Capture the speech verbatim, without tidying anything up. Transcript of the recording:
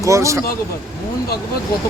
মোহন ভাগবত মোহন ভাগবত গত।